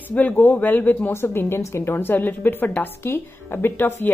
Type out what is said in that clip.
Will go well with most of the Indian skin tones. A little bit for dusky, a bit of